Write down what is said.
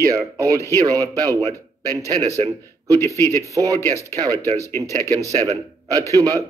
Year-old hero of Bellwood, Ben Tennyson, who defeated 4 guest characters in Tekken 7, Akuma,